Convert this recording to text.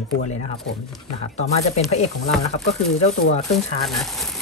ควรเลยนะครับผมนะครับ ต่อมาจะเป็นพระเอกของเรานะครับ ก็คือเจ้าตัวเครื่องชาร์จนะ